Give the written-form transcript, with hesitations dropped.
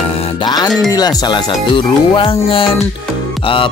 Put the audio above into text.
Nah, dan inilah salah satu ruangan.